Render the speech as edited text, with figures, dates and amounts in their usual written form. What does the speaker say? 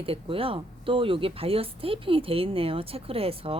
됐고요. 또 여기 바이어스 테이핑이 돼 있네요. 체크를 해서.